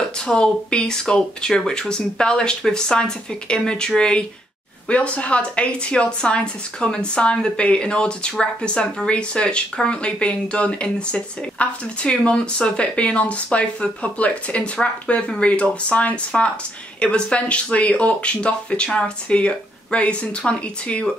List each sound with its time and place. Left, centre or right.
0.3 s a woman's voice: centre